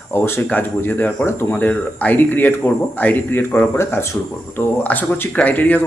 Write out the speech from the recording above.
অবশ্যই কাজ বুঝিয়ে দেওয়ার পরে তোমাদের আইডি ক্রিয়েট করব, আইডি ক্রিয়েট করার পরে কাজ শুরু করব। তো আশা করছি ক্রাইটেরিয়া।